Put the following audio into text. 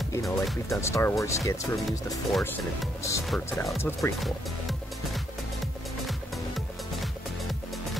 You know, like we've done Star Wars skits where we use the Force and it spurts it out. So it's pretty cool.